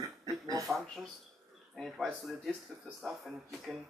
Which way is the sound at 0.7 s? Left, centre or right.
Right.